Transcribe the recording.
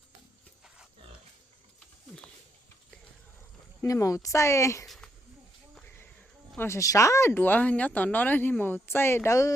Niag maum txaij, sab sab duav nyob tom no na, niag maum txaij dawb.